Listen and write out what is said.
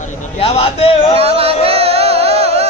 क्या बात है।